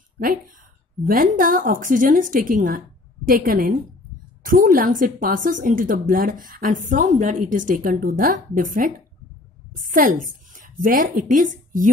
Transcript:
Right? When the oxygen is taken in through lungs, it passes into the blood, and from blood it is taken to the different cells where it is used.